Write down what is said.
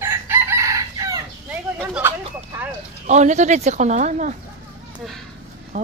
Ồ, nên tôi đi chỉ còn nó mà.